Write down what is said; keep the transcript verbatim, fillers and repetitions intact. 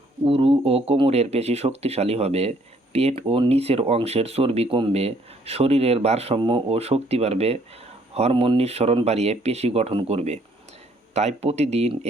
উরু ও কোমরের পেশি শক্তিশালী হবে, পেট ও নিচের অংশের চর্বি কমবে, শরীরের ভারসাম্য ও শক্তি বাড়বে, হরমোন নিঃসরণ বাড়িয়ে পেশি গঠন করবে। তাই প্রতিদিন।